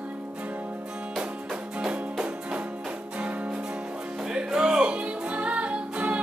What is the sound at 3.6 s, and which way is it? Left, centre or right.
Music, centre.